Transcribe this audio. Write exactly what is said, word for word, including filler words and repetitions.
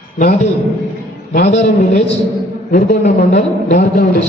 నాది మాదారం విలేజ్, ఊరుకొండ మండల్, నాగర్కర్నూలు.